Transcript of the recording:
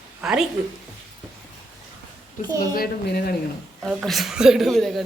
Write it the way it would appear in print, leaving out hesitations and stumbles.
മാറിക്ക്. ക്രിസ്മസ് ആയിട്ട് മീനെ കാണിക്കണം. ക്രിസ്മസ് ആയിട്ട് പിന്നെ.